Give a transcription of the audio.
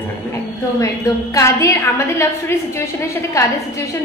একদম একদম, কাদের আমাদের লাভ স্টোরি সিচুয়েশনের সাথে কাদের সিচুয়েশন।